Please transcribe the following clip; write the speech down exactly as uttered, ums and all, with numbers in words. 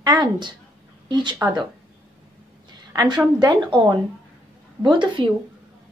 and each other. And from then on, both of you